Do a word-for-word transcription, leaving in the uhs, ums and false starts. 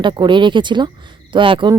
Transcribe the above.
করে রেখেছিল। তো এখন।